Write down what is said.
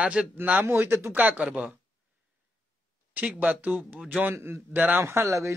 से नामो होई तो तू का करब? ठीक बा, तू जौन ड्रामा लगैले।